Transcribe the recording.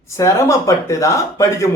சிரமப்பட்டு தான் படிக்க.